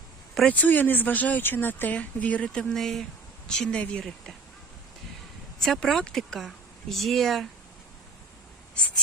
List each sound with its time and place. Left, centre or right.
0.4 s speech: left
5.6 s speech: centre